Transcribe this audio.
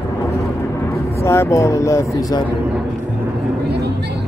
Fly ball to left, he's under.